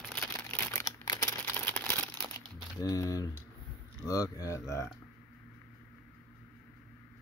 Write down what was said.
And then look at that.